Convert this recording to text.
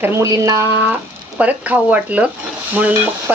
तर मुलींना परत खाऊ वाटलं म्हणून मग.